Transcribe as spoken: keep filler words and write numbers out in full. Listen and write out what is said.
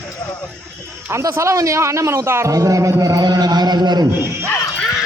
అంత స్థలం ఉంది, ఏమో అన్నే మనవుతారు. హైదరాబాద్ గారు రావాలన్న నాగరాజు గారు.